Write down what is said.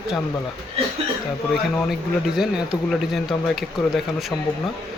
চাঁদবালা। তারপরে এখানে অনেকগুলো ডিজাইন, এতগুলো ডিজাইন তো আমরা এক এক করে দেখানো সম্ভব না।